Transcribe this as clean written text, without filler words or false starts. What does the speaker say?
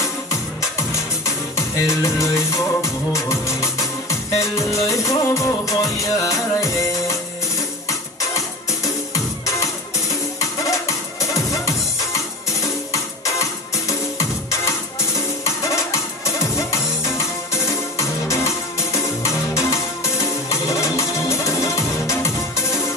Heleloi hobo, heleloi hobo, hoyalaye.